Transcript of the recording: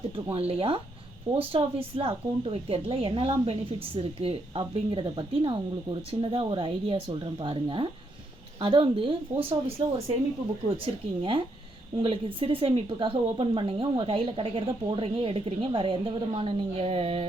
பார்த்துட்ருக்கோம் இல்லையா? போஸ்ட் ஆஃபீஸில் அக்கௌண்ட் வைக்கிறதுல என்னெல்லாம் பெனிஃபிட்ஸ் இருக்குது அப்படிங்கிறத பற்றி நான் உங்களுக்கு ஒரு சின்னதாக ஒரு ஐடியா சொல்கிறேன் பாருங்கள். அதை வந்து போஸ்ட் ஆஃபீஸில் ஒரு சேமிப்பு புக்கு வச்சுருக்கீங்க. உங்களுக்கு சிறு சேமிப்புக்காக ஓப்பன் பண்ணுங்க. உங்கள் கையில் கிடைக்கிறத போடுறீங்க, எடுக்கிறீங்க. வேறு எந்த விதமான நீங்கள்